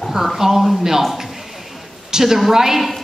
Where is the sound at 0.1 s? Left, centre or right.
Centre.